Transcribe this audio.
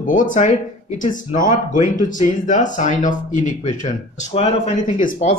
Both sides, it is not going to change the sign of inequation. Square of anything is positive.